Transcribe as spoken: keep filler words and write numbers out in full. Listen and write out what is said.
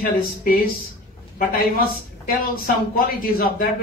Space, but I must tell some qualities of that.